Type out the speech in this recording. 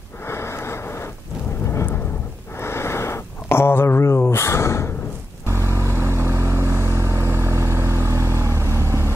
All the rules.